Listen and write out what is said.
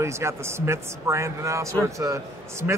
He's got the Smith's brand now, so it's a Smith.